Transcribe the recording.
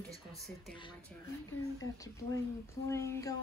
I'm just gonna sit there and watch it. Okay, got your bling bling going.